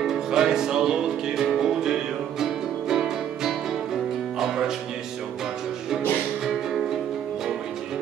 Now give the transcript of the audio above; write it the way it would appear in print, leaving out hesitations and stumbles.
Хай салодкім будзе ён, а прачнешся, убачыш новы дзень.